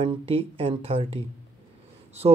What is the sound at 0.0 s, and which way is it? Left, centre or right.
Speech, centre.